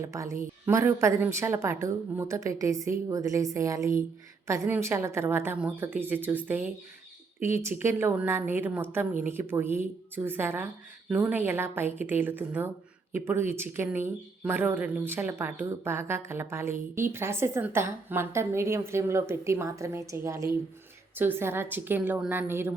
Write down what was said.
కలపాలి. మరో 10 నిమిషాల పాటు మూత పెట్టేసి వదిలేసేయాలి. 10 నిమిషాల తర్వాత మూత తీసి చూస్తే ఈ చికెన్లో ఉన్న నీరు మొత్తం ఇనికిపోయి చూసారా నూనె ఎలా పైకి తేలుతుందో. ఇప్పుడు ఈ చికెన్ని మరో 2 నిమిషాల పాటు బాగా కలపాలి. ఈ ప్రాసెస్ అంతా మంట మీడియం ఫ్లేమ్లో పెట్టి మాత్రమే చేయాలి. చూసారా చికెన్లో ఉన్న నీరు.